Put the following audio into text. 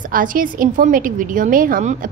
आज के इस इंफॉर्मेटिव वीडियो में हम